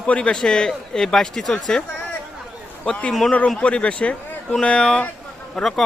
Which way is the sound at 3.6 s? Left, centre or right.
Centre.